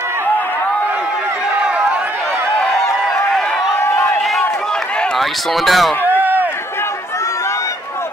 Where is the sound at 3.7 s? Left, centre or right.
Left.